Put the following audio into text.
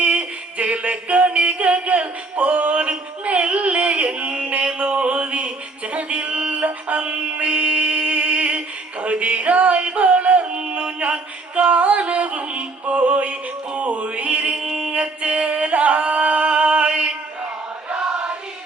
ജലകണികകൾ പോലും മെല്ലെ എന്നെ നോവിച്ചതില്ല അന്ന്. കതിരായി വളർന്നു ഞാൻ, കാലവും പോയി പൂവിരിഞ്ഞ ചേലായി.